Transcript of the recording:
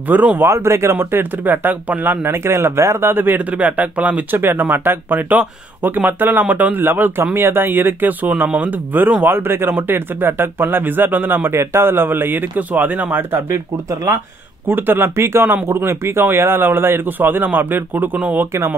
வெறும் வால் பிரேக்கரை மட்டும் எடுத்துகிட்டு போய் அட்டாக் பண்ணலாம்னு நினைக்கிறேன். இல்லை வேறு ஏதாவது போய் எடுத்துகிட்டு போய் அட்டாக் பண்ணலாம். மிச்சம் போய் நம்ம அட்டாக் பண்ணிட்டோம். ஓகே, மற்றெல்லாம் நம்மகிட்ட வந்து லெவல் கம்மியாக தான் இருக்குது. ஸோ நம்ம வந்து வெறும் வால் பிரேக்கரை மட்டும் எடுத்துகிட்டு போய் அட்டாக் பண்ணலாம். விசார்ட் வந்து நம்மகிட்ட 8வது லெவலில் இருக்குது. ஸோ அதையும் நம்ம அடுத்து அப்டேட் கொடுத்துடலாம். பீக்காவும் நம்ம கொடுக்கணும். பீக்காவும் 7வது லெவலில் தான் இருக்குது. ஸோ அதையும் நம்ம அப்டேட் கொடுக்கணும். ஓகே, நம்ம